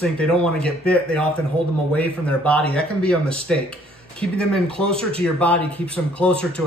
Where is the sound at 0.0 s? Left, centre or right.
Centre.